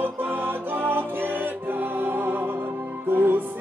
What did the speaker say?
Kò sí.